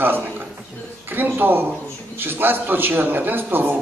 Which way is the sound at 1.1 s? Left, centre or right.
Right.